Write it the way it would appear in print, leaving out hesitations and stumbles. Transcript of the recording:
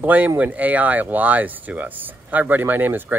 Blame when AI lies to us. Hi everybody, my name is Greg.